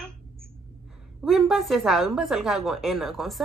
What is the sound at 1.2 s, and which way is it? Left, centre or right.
Speech, centre.